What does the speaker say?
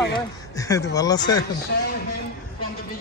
ভালো আছেন?